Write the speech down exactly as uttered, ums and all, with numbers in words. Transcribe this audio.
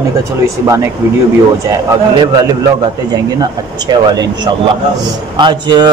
मैंने कहा चलो इसी बहाने एक वीडियो भी हो जाए। अगले वाले व्लॉग आते जाएंगे ना अच्छे वाले इंशाल्लाह। आज।